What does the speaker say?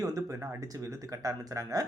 வந்து பார்த்தீங்கன்னா அடிச்சு வெளுத்து கட்ட ஆரம்பிச்சுறாங்க.